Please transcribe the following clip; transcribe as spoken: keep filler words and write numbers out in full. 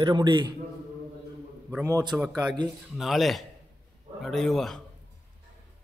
ವೈರಮುಡಿ ಬ್ರಹ್ಮೋತ್ಸವಕ್ಕಾಗಿ ನಾಳೆ ನಡೆಯುವ.